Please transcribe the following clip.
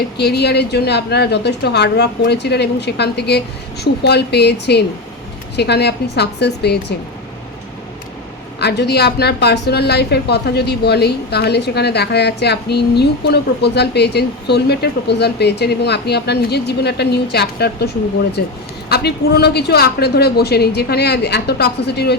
কেরিয়ারের জন্য আপনারা যথেষ্ট হার্ডওয়ার্ক করেছিলেন এবং সেখান থেকে সুফল পেয়েছেন, সেখানে আপনি সাকসেস পেয়েছেন। আর যদি আপনার পার্সোনাল লাইফের কথা যদি বলেই, তাহলে সেখানে দেখা যাচ্ছে আপনি নিউ কোনো প্রপোজাল পেয়েছেন, সোলমেটের প্রপোজাল পেয়েছেন এবং আপনি আপনার নিজের জীবনে একটা নিউ চ্যাপ্টার তো শুরু করেছেন। আপনি পুরনো কিছু আঁকড়ে ধরে বসে নেই, যেখানে এত টক্সিসিটি রয়েছে।